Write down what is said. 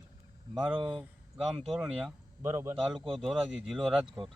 મારો ગામ તોરણિયા, બરોબર. તાલુકો ધોરાજી, જિલ્લો રાજકોટ.